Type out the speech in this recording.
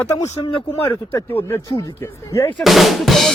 Потому что меня кумарят вот эти вот, блядь, чудики. Я их сейчас тут положу.